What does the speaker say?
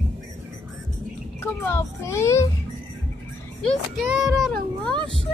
Come on, please. You scared of the washer?